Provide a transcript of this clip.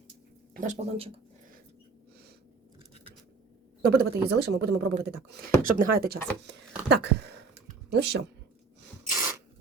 Наш балончик. Ну, давайте її залишимо, будемо пробувати так, щоб не гаяти час. Так, ну що?